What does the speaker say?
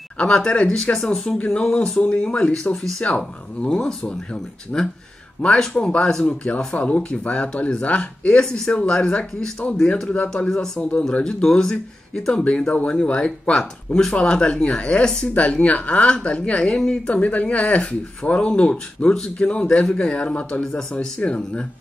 A matéria diz que a Samsung não lançou nenhuma lista oficial. Não lançou, realmente, né? Mas com base no que ela falou que vai atualizar, esses celulares aqui estão dentro da atualização do Android 12 e também da One UI 4. Vamos falar da linha S, da linha A, da linha M e também da linha F, fora o Note. Note que não deve ganhar uma atualização esse ano, né?